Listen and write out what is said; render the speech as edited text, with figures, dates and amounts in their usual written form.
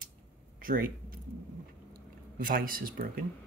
Drake Vice is broken.